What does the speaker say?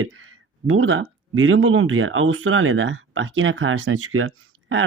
Burada birin bulunduğu yer Avustralya'da, bak yine karşısına çıkıyor. Her